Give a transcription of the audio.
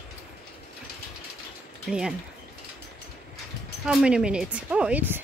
Ayan. How many minutes? Oh, it's